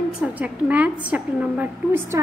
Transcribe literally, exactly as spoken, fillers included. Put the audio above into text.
Subject maths, chapter number two start.